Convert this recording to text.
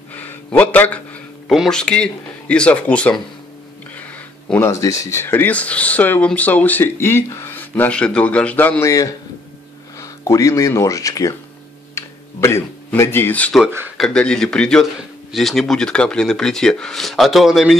Вот так, по-мужски и со вкусом. У нас здесь есть рис в соевом соусе и наши долгожданные куриные ножички. Блин, надеюсь, что когда Лили придет, здесь не будет капли на плите. А то она меня...